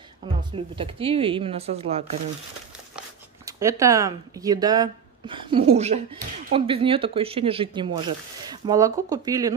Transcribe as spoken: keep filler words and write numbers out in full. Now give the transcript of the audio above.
Она у нас любит Активию именно со злаками. Это еда мужа. Он без нее такое ощущение жить не может. Молоко купили.